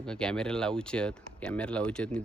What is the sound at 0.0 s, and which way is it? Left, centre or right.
Speech, centre.